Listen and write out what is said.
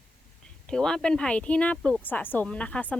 ถือว่าเป็นไผ่ที่น่าปลูกสะสมนะคะ